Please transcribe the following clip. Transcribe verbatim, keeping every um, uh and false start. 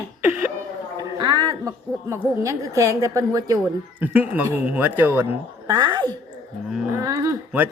อ่ามักมักหุ่งยังคือแข็งแต่เป็นหัวโจร มาหุงหัวโจร ตาย อืม อ่า หัว